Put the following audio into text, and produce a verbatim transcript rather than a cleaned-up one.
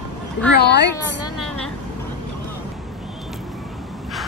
Right. No, no, no, no.